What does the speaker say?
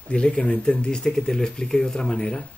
Dile que no entendiste, que te lo explique de otra manera.